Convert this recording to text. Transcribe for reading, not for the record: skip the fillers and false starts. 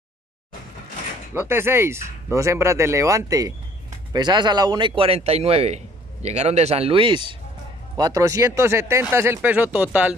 Lote 6, dos hembras de Levante, pesadas a la 1:49. Llegaron de San Luis. 470 es el peso total.